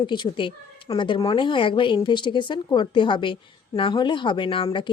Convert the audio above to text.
কিছুতে। আমাদের মনে হয় একবার ইনভেস্টিগেশন করতে হবে, না হলে হবে না। আমরা।